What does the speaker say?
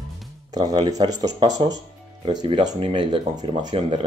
Tras realizar estos pasos, recibirás un email de confirmación de